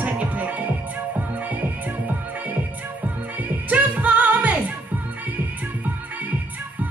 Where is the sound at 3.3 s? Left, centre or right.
Right.